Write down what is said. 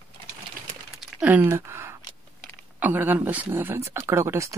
And అక్కడ కనిపిస్తుంది friends, అక్కడ ఒకటి వస్తుంది.